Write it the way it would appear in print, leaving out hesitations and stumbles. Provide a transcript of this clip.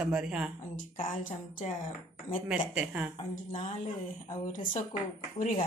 ಕೊತ್ತಂಬರಿ. ಒಂಜಿ ಕಾಲು ಚಮಚ ಮೆತ್ತೆ, ಮೆತ್ತೆ. ಒಂಜಿ 4 ಅವು ರೆಸೊಕು ಉರಿಗ.